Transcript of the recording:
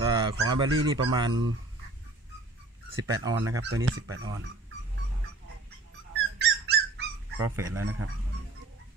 ของอาเบรี่นี่ประมาณ 18 ออนนะครับ ตัวนี้ 18 ออน ก็ fade แล้วนะครับ